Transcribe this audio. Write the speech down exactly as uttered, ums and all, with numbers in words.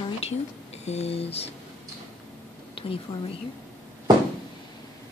R two is twenty-four right here.